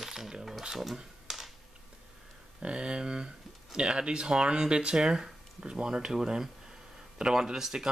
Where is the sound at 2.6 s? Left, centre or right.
Right.